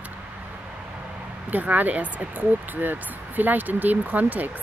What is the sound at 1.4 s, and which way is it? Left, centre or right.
Speech, right.